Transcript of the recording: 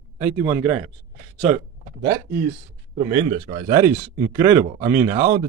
81 grams. So that is tremendous, guys. That is incredible. I mean, how did